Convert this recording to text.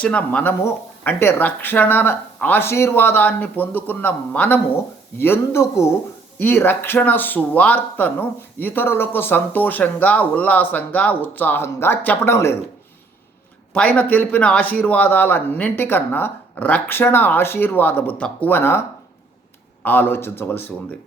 మనము, అంటే రక్షణ ఆశీర్వాదాన్ని పొందుకున్న మనము ఎందుకు ఈ రక్షణ సువార్తను ఇతరులకు సంతోషంగా, ఉల్లాసంగా, ఉత్సాహంగా చెప్పడం లేదు? పైన తెలిపిన ఆశీర్వాదాలన్నింటికన్నా రక్షణ ఆశీర్వాదము తక్కువనా? ఆలోచించవలసి ఉంది.